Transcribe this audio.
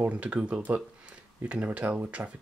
According to Google, but you can never tell with traffic.